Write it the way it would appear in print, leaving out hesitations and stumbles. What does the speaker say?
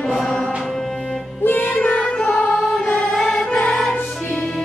Nie ma kolebeczki.